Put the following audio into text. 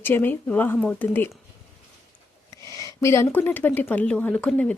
నిశ్చయమై వివాహం అవుతుంది. మీరు అనుకున్నటువంటి పనులు అనుకున్న